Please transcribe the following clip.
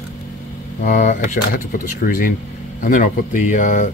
Actually, I have to put the screws in, and then I'll put the